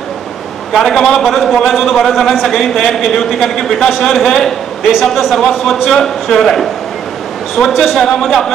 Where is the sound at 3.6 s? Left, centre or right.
Centre.